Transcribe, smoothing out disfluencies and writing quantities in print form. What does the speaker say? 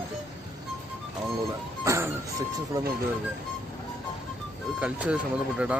அவங்களோட ஸ்ட்ரக்சர் ஃபுல்லாமே அப்படியே இருக்கும். அது கல்ச்சர் சம்மந்தப்பட்ட இடம்.